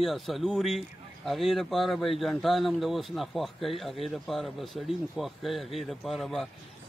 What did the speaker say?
یا څلور وي، هغې دپاره به ایجنټان هم د اوس نه خوښ کوي، هغې دپاره به سړي هم خوښ کوي، هغې دپاره به.